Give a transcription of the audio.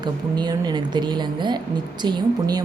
புண்ணியம்னு எனக்கு தெரியலங்க. நிச்சயம் புண்ணியம்.